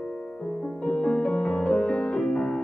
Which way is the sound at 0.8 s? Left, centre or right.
Centre.